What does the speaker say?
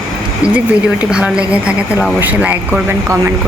যদি ভিডিওটি ভালো লেগে থাকে তাহলে অবশ্যই লাইক করবেন, কমেন্ট।